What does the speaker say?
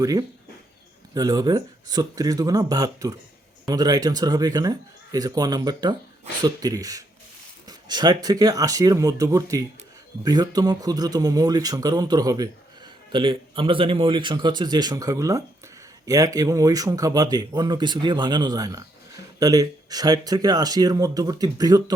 করি তাহলে হবে 36 দুগুণা 72। আমাদের রাইট অ্যান্সার হবে এখানে এই যে ক নাম্বারটা 36। 60 থেকে 80-এর মধ্যবর্তী বৃহত্তম ক্ষুদ্রতম মৌলিক সংখ্যার অন্তর হবে। তাহলে আমরা জানি মৌলিক সংখ্যা হচ্ছে যে সংখ্যাগুলা এক এবং ওই সংখ্যা বাদে অন্য কিছু দিয়ে ভাঙানো যায় না। তাহলে 60 থেকে 80 এর মধ্যবর্তী বৃহত্তম।